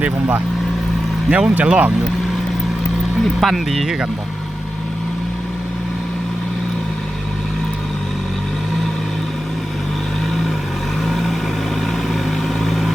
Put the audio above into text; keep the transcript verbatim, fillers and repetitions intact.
เลยผมว่า เนี่ยผมจะลองอยู่ มันนี่ปั้นดีคือกันบ่